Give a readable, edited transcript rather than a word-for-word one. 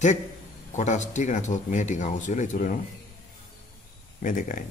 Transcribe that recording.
තෙක් කොටස් ටික නැතොත් මේ ටික අහුසු වෙලා ඉතුරු වෙනවා මේ දෙකයි.